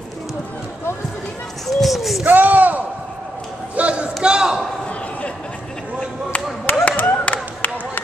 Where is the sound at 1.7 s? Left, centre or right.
Centre.